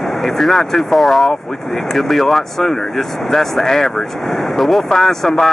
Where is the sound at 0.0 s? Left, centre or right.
Centre.